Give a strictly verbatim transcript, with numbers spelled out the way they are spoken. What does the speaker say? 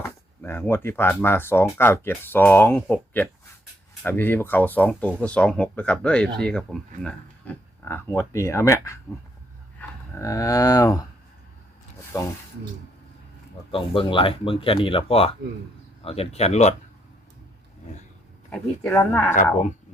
นะงวดที่ผ่านมาสองเก้าเจ็ดสองหกเจ็ดวิธีเขาสองตัวคือสองหกนะครับด้วย FC ครับผมนะอ่างวดนี้เอาแม่อ้าวบ่ต้อง อืม บ่ต้องเบิ่งหลายเบิ่งแค่นี้ละพ่อ อืม เอาแขนแขนรถ ให้พิจารณา ครับผม